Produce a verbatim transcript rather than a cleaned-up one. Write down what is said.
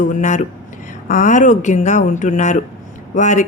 ఉన్నారు. ఆరోగ్యంగా ఉంటున్నారు. వారి.